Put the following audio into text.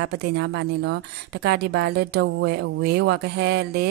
ပသ့ၣ်ညါဘၣ်န့ၣ်လီၤ. တကးဒံးဘၣ်လၢဒဝဲၢ်အဝ့ၢ် ပှၤကဟဲလၢ